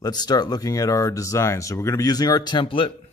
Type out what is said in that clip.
Let's start looking at our design. So we're going to be using our template.